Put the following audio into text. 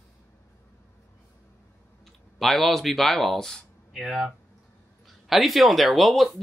Bylaws be bylaws. Yeah. How do you feel in there? Well,